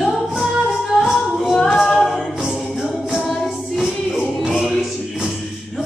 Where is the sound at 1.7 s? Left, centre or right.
Centre.